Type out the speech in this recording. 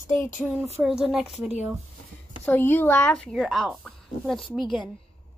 Stay tuned for the next video. So you laugh, you're out. Let's begin.